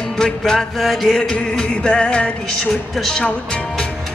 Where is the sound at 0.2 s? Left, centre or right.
Centre.